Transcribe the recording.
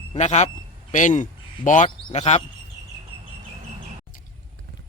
นะครับ เป็นบอสนะครับ